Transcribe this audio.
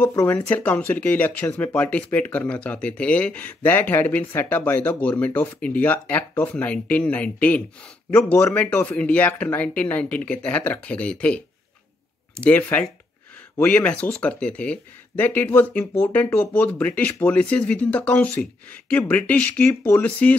वो provincial council के elections में पार्टिसिपेट करना चाहते थे that had been set up by the Government of India Act of 1919, जो government of India act 1919 के तहत रखे गए थे। They felt, वो ये महसूस करते थे that it was important to oppose British policies within the council, कि ब्रिटिश की पॉलिसी।